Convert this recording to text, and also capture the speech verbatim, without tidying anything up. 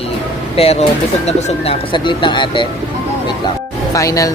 Pero busog na busog na ako. Saglit lang, ate. Wait lang. Final.